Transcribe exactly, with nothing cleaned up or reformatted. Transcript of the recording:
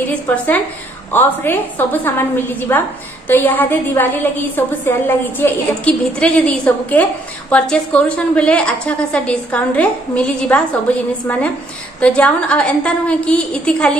ତିରିଶ percent of ରେ ସବୁ ସାମାନ ମିଳିଯିବା। ତ ଇହାଦେ ଦିୱାଲି ଲାଗି ଇ ସବୁ ସେଲ୍ ଲାଗିଛେ। ଏତ୍କି ଭିତରେ ଯଦି ଇ ସବୁକେ ପରଚେସ କରୁଛନ୍ ବେଲେ ଆଚ୍ଛା ଖାସା ଡିସକାଉଣ୍ଟ ରେ ମିଳିଯିବା ସବୁ ଜିନିଷ ମାନେ। ତ ଯାଉନ୍, ଆଉ ଏନ୍ତା ନୁହେଁ କି ଇଥି ଖାଲି।